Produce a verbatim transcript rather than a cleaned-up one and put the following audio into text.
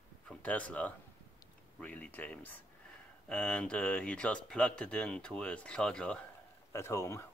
From Tesla, really, James. And uh, he just plugged it into his charger at home.